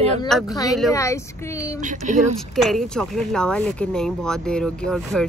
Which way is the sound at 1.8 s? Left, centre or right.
Right.